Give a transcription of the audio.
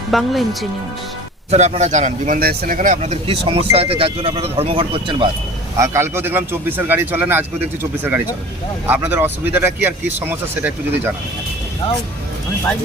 Bangla MG news. Sir, আপনারা জানান, বিমান দা এসেছেন এখানে, আপনাদের কি সমস্যা আছে যার জন্য আপনারা ধর্মঘট করছেন বাস? আর কালকেও দেখলাম 24-এর গাড়ি চলে না, আজকেও দেখছি 24-এর গাড়ি চলে না। আপনাদের অসুবিধাটা কি আর কি সমস্যা সেটা একটু যদি জানান।